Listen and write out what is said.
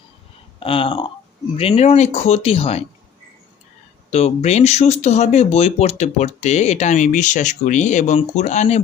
ব্রেনের অনেক ক্ষতি হয়। তো ব্রেন সুস্থ হবে বই পড়তে পড়তে, এটা আমি বিশ্বাস করি। এবং কুরআনে।